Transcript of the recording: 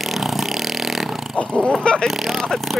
Oh my god!